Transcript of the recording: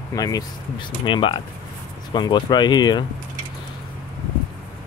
My bad. This one goes right here.